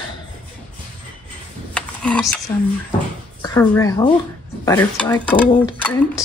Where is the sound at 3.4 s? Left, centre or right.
Centre.